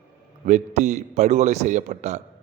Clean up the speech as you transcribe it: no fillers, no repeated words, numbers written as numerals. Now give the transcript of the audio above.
வெட்டி படுகொலை செய்யப்பட்டார்.